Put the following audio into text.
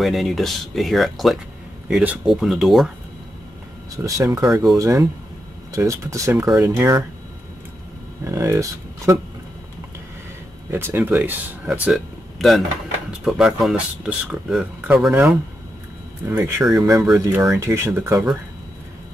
And then you just hear it click. You just open the door. So the SIM card goes in. So I just put the SIM card in here, and I just clip. It's in place. That's it. Done. Let's put back on the cover now, and make sure you remember the orientation of the cover.